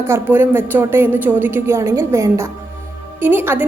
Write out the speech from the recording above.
കർപ്പൂരം വെച്ചോട്ടെ എന്ന് ചോദിക്കുകയാണെങ്കിൽ വേണ്ട. ഇനി അതിന്.